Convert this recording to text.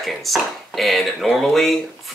And normally,